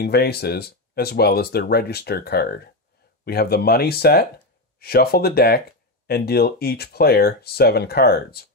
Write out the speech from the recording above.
Vases, as well as their register card. We have the money set, shuffle the deck, and deal each player 7 cards.